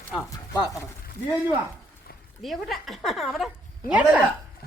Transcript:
ആ വാ. ലിയോ ഇങ്ങ് വാ. ദിയക്കുട്ട അവിടെ ഇങ്ങോട്ട് വാ. അവിടെ.